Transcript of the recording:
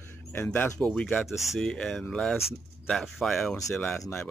And that's what we got to see. And that fight, I won't say last night,